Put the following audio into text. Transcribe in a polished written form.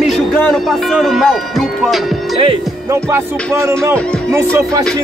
Me julgando, passando mal no pano. Ei, não passo pano não, não sou faxina.